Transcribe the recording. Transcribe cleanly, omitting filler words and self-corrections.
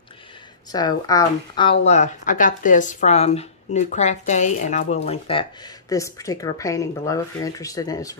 So I got this from New Craft Day, and I will link this particular painting below if you're interested in it. It's